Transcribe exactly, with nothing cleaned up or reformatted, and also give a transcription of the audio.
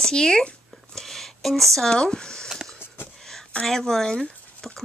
Here. And so, I won.